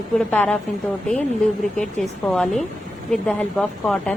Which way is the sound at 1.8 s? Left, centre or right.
Centre.